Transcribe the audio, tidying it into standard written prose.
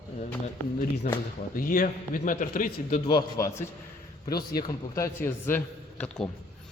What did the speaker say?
Різного захвату. Є від 1,30 м до 2,20 м, плюс є комплектація з катком.